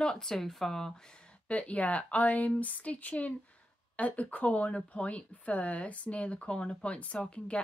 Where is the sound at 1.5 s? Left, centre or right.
Left.